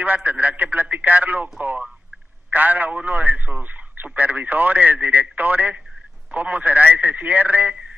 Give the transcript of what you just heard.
Tendrá que platicarlo con cada uno de sus supervisores, directores, cómo será ese cierre.